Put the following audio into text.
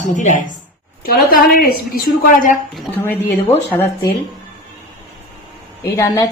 Basmati rice. চলো তাহলে রেসিপিটি শুরু করা যাক। প্রথমে দিয়ে দেবো সাদা তেল। এই রান্নায়।